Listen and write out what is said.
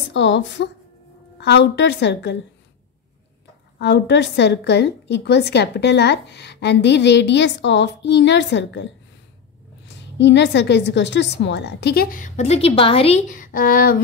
Of outer circle equals capital R and the radius of inner circle is equals to small r। ठीक है, मतलब कि बाहरी।